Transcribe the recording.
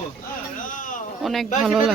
অনেক ভালো।